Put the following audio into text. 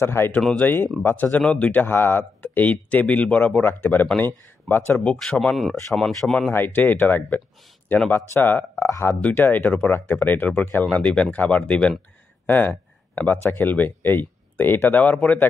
Height অনুযায়ী বাচ্চা যেন দুইটা হাত এই টেবিল বরাবর রাখতে পারে, মানে বাচ্চার বুক সমান সমান সমান হাইটে এটা রাখবেন, যেন বাচ্চা হাত দুইটা এটার উপর রাখতে পারে। এটার উপর খেলনা দিবেন, খাবার দিবেন, হ্যাঁ, বাচ্চা খেলবে। এই তো এটা দেওয়ার পরে।